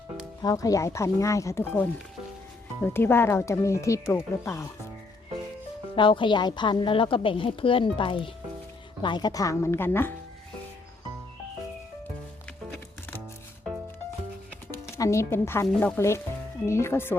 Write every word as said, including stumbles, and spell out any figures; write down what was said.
เขาขยายพันธุ์ง่ายค่ะทุกคน อยู่ที่ว่าเราจะมีที่ปลูกหรือเปล่า เราขยายพันธุ์แล้วเราก็แบ่งให้เพื่อนไป หลายกระถางเหมือนกันนะ อันนี้เป็นพันธุ์ดอกเล็ก อันนี้ก็สวย